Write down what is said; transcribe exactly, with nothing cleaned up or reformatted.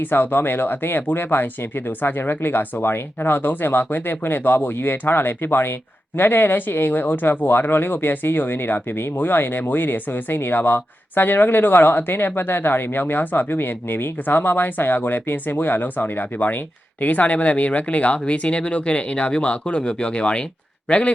တည်ဆောက်သွားမယ်လို့အသင်းရဲ့ပူးတွဲပိုင်ရှင်ဖြစ်သူ Sir Jim Ratcliffe ကဆိုပါတယ်။နှစ်ထောင့်သုံးဆယ်မှာကွင်းသစ်ဖွင့်လှစ်သွားဖို့ရည်ရွယ်ထားတာလည်းဖြစ်ပါတယ်။ United ရဲ့လက်ရှိအိမ်ကွင်း Old Trafford ဟာတော်တော်လေးကိုပျက်စီးယိုယွင်းနေတာဖြစ်ပြီးမိုးရွာရင်လည်းမိုးရေတွေစိုစိမ့်နေတာပါ။ဆာဂျင် Ratcliffe တို့ကတော့အသင်းနဲ့ပတ်သက်တာတွေမြောက်များစွာပြုပြင်နေပြီးကစားသမားပိုင်းဆိုင်ရာကိုလည်းပြင်ဆင်ဖို့ရာလှုံ့ဆော်နေတာဖြစ်ပါတယ်။ဒီကိစ္စနဲ့ပတ်သက်ပြီး Ratcliffe က B B C နဲ့ပြုလုပ်ခဲ့တဲ့အင်တာဗျူးမှာအခုလိုမျိုးပြောခဲ့ပါတယ်။ Ratcliffe